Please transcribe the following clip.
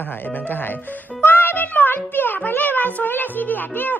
หาย ไอ้แบงค์ก็หาย ว้าย แม่นหมอนเปียกไปเลยว่าสวยและขี้เดียดเนี่ย